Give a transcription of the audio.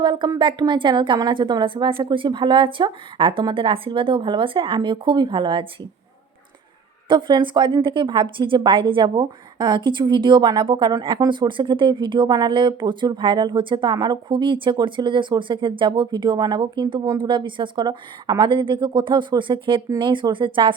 Welcome back to my channel. কেমন আছো তোমরা সবাই? আশা করছি ভালো আছো, আর তোমাদের আশীর্বাদে ও ভালোবাসায় আমিও খুবই ভালো আছি। তো ফ্রেন্ডস, কয়েকদিন থেকেই ভাবছি যে বাইরে যাব, কিছু ভিডিও বানাবো, কারণ এখন সর্ষে খেতে ভিডিও বানালে প্রচুর ভাইরাল হচ্ছে। তো আমারও খুবই ইচ্ছে করছিল যে সর্ষে ক্ষেত যাব, ভিডিও বানাবো, কিন্তু বন্ধুরা বিশ্বাস করো, আমাদের এদিকে কোথাও সর্ষে ক্ষেত নেই, সর্ষে চাষ।